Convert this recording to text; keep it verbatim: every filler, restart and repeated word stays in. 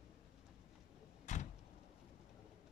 (no speech)